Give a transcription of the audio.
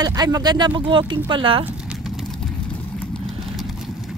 Ay, maganda mag-walking pala.